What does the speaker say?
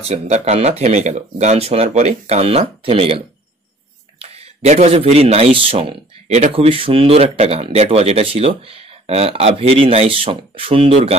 তার কান্না থেমে গেল। গান শোনার পরে কান্না থেমে গেল। That was a very nice song. এটা খুবই সুন্দর একটা গান। That was, এটা ছিল, a very nice song, সুন্দর গান।